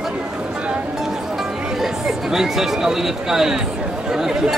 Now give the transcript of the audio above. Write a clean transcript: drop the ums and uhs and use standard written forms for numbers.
Bem disseste que ela ia tocar aí.